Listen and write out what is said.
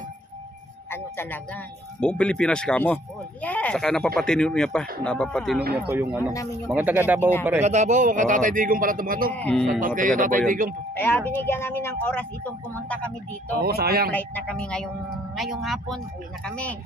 Ano talaga. Buong Pilipinas kamo. Peaceful. Yes. Saka napapatino niya pa. Napapatino niya pa yung ano. Namin yung Mga taga Davao pare. Taga Davao, mga Tatay Digong pala ito mga to. Mga taga Davao yun. Tatay Digong. Kaya binigyan namin ng oras itong pumunta kami dito. Kaya Oo, sayang. Flight na kami ngayong hapon, uwi na kami.